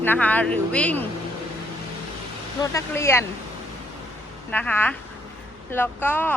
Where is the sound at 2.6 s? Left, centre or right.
Centre.